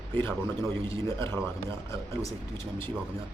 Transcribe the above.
ပေးထားပါတော့ကျွန်တော်ယုံကြည်နဲ့အပ်ထားပါခင်ဗျာ။အဲ့လိုစိတ်တူချင်မရှိပါဘူးခင်ဗျာ။